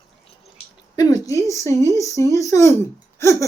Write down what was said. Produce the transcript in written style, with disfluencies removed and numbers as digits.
Demek iyisin, iyisin, iyisin.